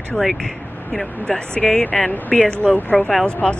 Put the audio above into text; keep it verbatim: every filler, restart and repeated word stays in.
To like, you know, investigate and be as low profile as possible.